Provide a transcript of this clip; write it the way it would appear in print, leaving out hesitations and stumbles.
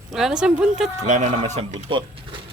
Wala na siyang buntot. Wala na naman siyang buntot.